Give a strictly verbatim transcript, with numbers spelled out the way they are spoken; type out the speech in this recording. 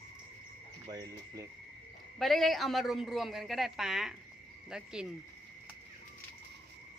ใบเล็ก ใบเล็กๆเอามารวมๆกันก็ได้ป้า แล้วกิน